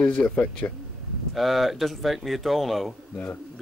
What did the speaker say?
Does it affect you? It doesn't affect me at all now. No.